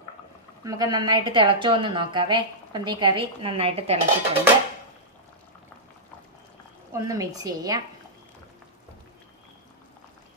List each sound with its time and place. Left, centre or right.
0.7 s a woman's voice: centre
6.9 s a woman's voice: centre